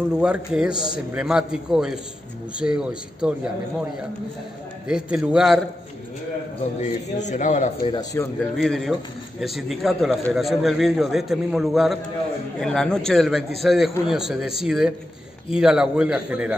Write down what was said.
Un lugar que es emblemático, es museo, es historia, memoria de este lugar donde funcionaba la Federación del Vidrio, el sindicato de la Federación del Vidrio, de este mismo lugar, en la noche del 26 de junio se decide ir a la huelga general.